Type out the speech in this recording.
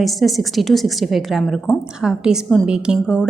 60 to 65 gram இருக்கும். Half teaspoon baking powder.